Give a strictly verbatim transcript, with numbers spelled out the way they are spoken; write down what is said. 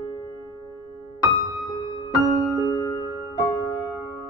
(no speech)